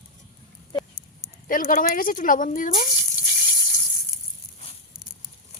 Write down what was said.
তেল গরম হয়ে গেছে, একটু লবণ দিয়ে দেবো।